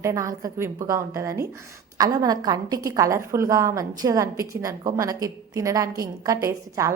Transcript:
నాలుకకి వింపుగా ఉంటుందని. అలా మన కంటికి కలర్ఫుల్గా మంచిగా కనిపించింది అనుకో, మనకి తినడానికి ఇంకా టేస్ట్ చాలా.